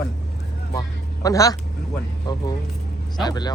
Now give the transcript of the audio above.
บ่มันฮะ มันอ้วน โอ้โหสายไปแล้ว